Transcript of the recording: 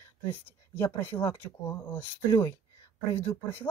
То есть я профилактику с тлей проведу профилактику.